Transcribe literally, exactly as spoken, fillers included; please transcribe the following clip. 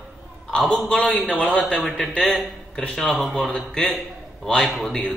அவங்களும் இந்த உலகத்தை விட்டுட்டு கிருஷ்ணலோகம் போறதுக்கு வாய்ப்பு வந்து இருக்கு.